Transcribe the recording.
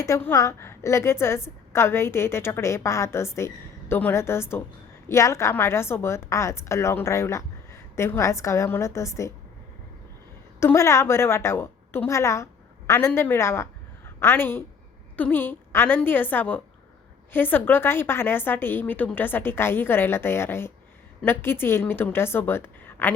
तेव्हा लगेचच काव्या इथे त्याच्याकडे पाहत असते. तो म्हणत असतो, याल का माझ्यासोबत आज लाँग ड्राईव्हला? तेव्हाच काव्या म्हणत असते, तुम्हाला बरं वाटावं, तुम्हाला आनंद मिळावा आणि तुम्ही आनंदी असावं, हे सगळं काही पाहण्यासाठी मी तुमच्यासाठी काहीही करायला तयार आहे. नक्कीच येईल मी तुमच्यासोबत. आणि.